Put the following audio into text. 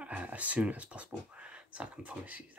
as soon as possible, so I can promise you.